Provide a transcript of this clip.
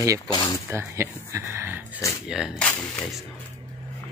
Tayo pumunta. Yan. So, yan. Yan guys. Oh.